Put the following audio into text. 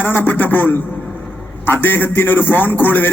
മരണപ്പെട്ടപ്പോൾ അദ്ദേഹത്തിന് ഒരു phone call.